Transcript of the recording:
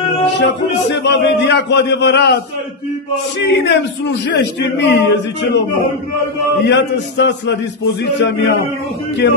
Și acum se va vedea cu adevărat cine îmi slujește mie, zice Domnul. Iată, stați la dispoziția mea.